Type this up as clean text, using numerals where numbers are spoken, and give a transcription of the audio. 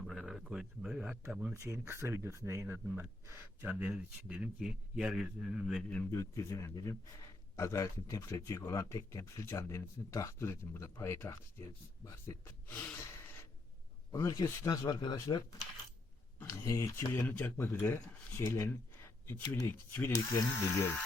Buralara koydum böyle. Hatta bunun şeyini kısa videosunu yayınladım ben. Can Deniz için dedim ki yeryüzünün ve dedim gökyüzünün dedim adaletini temsil edecek olan tek temsil Can Deniz'in tahtı dedim. Burada payitahtı diye bahsettim. Onları kestikten sonra arkadaşlar çivilerini çakmak üzere şeylerini çivi deliklerini deliyoruz.